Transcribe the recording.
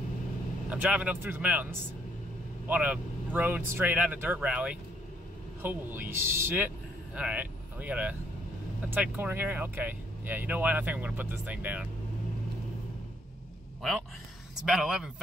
I'm driving up through the mountains on a road straight out of Dirt Rally. Holy shit. All right, we got a tight corner here. Okay. Yeah, you know what? I think I'm gonna put this thing down. Well, it's about 11:30.